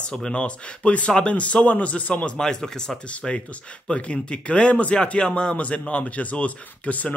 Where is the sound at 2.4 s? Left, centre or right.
Centre; by 7.1 s left.